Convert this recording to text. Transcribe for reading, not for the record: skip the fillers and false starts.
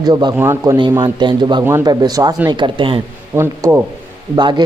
जो भगवान को नहीं मानते हैं, जो भगवान पर विश्वास नहीं करते हैं, उनको।